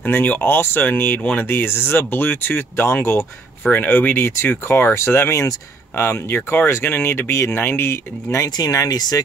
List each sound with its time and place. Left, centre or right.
0.1 s speech: left
3.7 s speech: left
8.5 s speech: left